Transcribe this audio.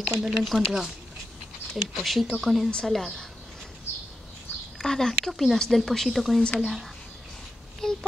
Cuando lo encontró, el pollito con ensalada. Ada, ¿qué opinas del pollito con ensalada? El